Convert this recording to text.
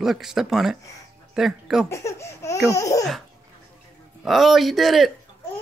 Look, step on it. There, go. Go. Oh, you did it.